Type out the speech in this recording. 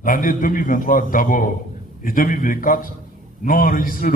L'année 2023 d'abord et 2024 n'ont enregistré.